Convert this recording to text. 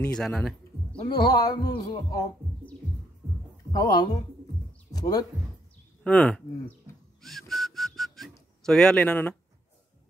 Anan ne? So kealen ano no?